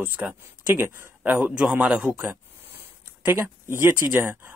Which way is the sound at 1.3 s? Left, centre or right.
Centre.